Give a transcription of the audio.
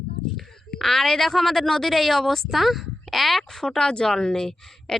আর এই দেখো আমাদের নদীর এই অবস্থা, এক ফোঁটা জল নেই।